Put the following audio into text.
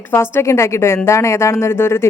Breakfast ഒക്കെ ഉണ്ടാക്കിട്ടോ. എന്താണ് ഏതാണെന്നൊരു ഇതൊരു.